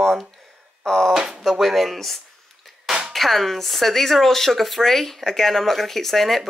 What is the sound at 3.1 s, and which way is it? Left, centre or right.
Speech, centre.